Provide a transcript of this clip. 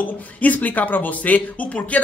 Explicar pra você o porquê.